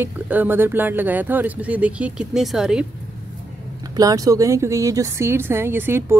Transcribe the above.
एक mother plant लगाया था और इसमें से देखिए कितने सारे प्लांट्स हो गए हैं, क्योंकि ये जो सीड्स हैं ये सीड।